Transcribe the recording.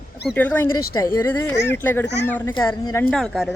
കുട്ടികൾക്ക് ഭയങ്കര ഇഷ്ടമായി. ഇവരിത് വീട്ടിലേക്ക് എടുക്കണം എന്ന് പറഞ്ഞ് കരഞ്ഞ് രണ്ടാൾക്കാർ.